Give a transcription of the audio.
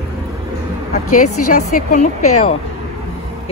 Aqui esse já secou no pé, ó.